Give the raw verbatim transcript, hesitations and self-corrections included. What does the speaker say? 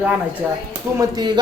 आणायच्या, तू म्हणते.